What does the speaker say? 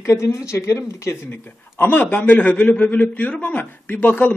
Dikkatinizi çekerim kesinlikle. Ama ben böyle höbölöp höbölöp diyorum ama bir bakalım.